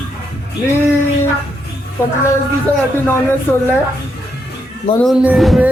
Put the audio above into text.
मी 45 दिवसासाठी नॉनव्हेज सोडलंय म्हणून.